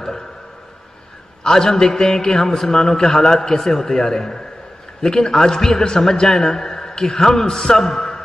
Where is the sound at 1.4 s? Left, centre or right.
Left.